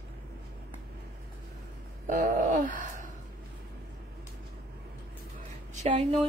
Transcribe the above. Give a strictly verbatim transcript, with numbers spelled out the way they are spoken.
Shine.